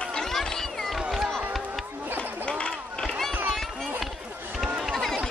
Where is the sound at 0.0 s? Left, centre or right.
Centre.